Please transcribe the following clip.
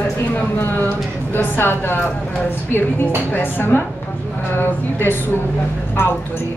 Imam do sada zbirku pesama gde su autori.